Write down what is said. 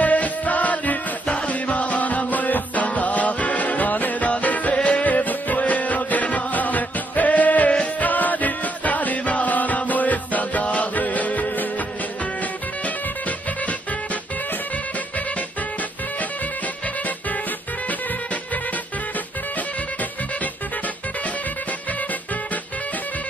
Stani, stani mala na moje sandale, dane, dane se po tvoje noge male. Stani, stani mala na moje sandale.